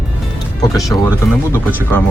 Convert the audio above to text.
Поки що говорити не буду, почекаємо.